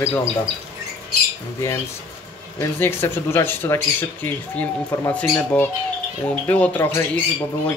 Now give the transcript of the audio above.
Wygląda. Więc nie chcę przedłużać, to taki szybki film informacyjny, bo było trochę ich, bo było ich.